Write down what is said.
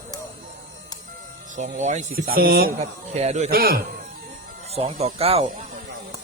213 ครับแคร์ด้วยครับ 9 2-9